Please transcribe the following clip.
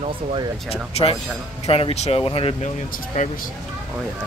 Also, while you're channel, trying to reach 100 million subscribers. Oh yeah.